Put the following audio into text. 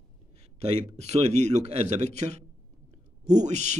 طيب الصورة دي، look at the picture. Who is she؟